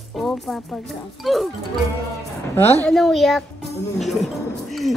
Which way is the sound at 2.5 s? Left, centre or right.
Centre.